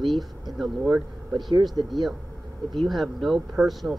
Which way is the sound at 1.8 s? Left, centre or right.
Right.